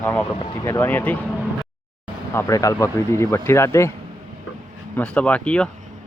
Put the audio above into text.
આપણે ભઠ્ઠી ફેરવાની હતી. આપણે કાલ પકવી દીધી ભઠ્ઠી રાતે, મસ્ત બાકી હો.